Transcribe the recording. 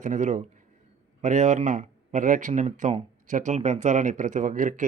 ప్రతినిధులు పర్యావరణ పరిరక్షణ నిమిత్తం చెట్లను పెంచాలని ప్రతి ఒక్కరికి.